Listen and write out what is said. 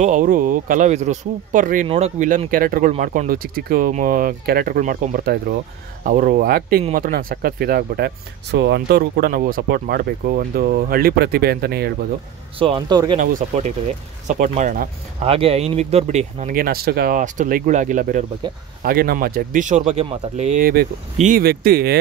ಅವರು ಕಲಾವಿದರು ಸೂಪರ್ ರೀ. ನೋಡೋಕೆ ವಿಲನ್ ಕ್ಯಾರೆಕ್ಟರ್ಗಳು ಮಾಡಿಕೊಂಡು ಚಿಕ್ಕ ಚಿಕ್ಕ ಕ್ಯಾರೆಕ್ಟರ್ಗಳು ಮಾಡ್ಕೊಂಡು ಬರ್ತಾಯಿದ್ರು. ಅವರು ಆ್ಯಕ್ಟಿಂಗ್ ಮಾತ್ರ ನಾನು ಸಖತ್ ಫಿದಾ ಆಗ್ಬಿಟ್ಟೆ. ಸೊ ಅಂಥವ್ರಿಗೂ ಕೂಡ ನಾವು ಸಪೋರ್ಟ್ ಮಾಡಬೇಕು. ಒಂದು ಹಳ್ಳಿ ಪ್ರತಿಭೆ ಅಂತಲೇ ಹೇಳ್ಬೋದು. ಸೊ ಅಂಥವ್ರಿಗೆ ನಾವು ಸಪೋರ್ಟ್ ಇದ್ದೀವಿ, ಸಪೋರ್ಟ್ ಮಾಡೋಣ. ಹಾಗೆ ಇನ್ನು ಮಿಕ್ದವ್ರು ಬಿಡಿ, ನನಗೇನು ಅಷ್ಟು ಲೈಕ್ಗಳಾಗಿಲ್ಲ ಬೇರೆಯವ್ರ ಬಗ್ಗೆ. ಹಾಗೆ ನಮ್ಮ ಜಗದೀಶ್ ಅವ್ರ ಬಗ್ಗೆ ಮಾತಾಡಲೇಬೇಕು. ಈ ವ್ಯಕ್ತಿ.